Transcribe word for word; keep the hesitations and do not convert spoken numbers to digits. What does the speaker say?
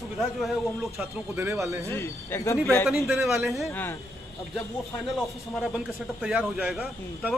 सुविधा जो है वो हम लोग छात्रों को देने वाले हैं, इतनी बेहतरीन देने वाले हैं। हाँ। अब जब वो फाइनल ऑफिस हमारा बन के सेटअप तैयार हो जाएगा तब।